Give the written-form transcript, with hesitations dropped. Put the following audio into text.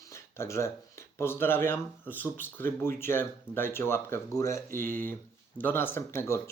Także pozdrawiam, subskrybujcie, dajcie łapkę w górę i do następnego odcinka.